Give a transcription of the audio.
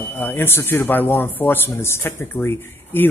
Instituted by law enforcement is technically